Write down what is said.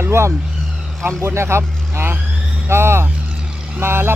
ร่วม ทำบุญนะครับ ก็ มารับ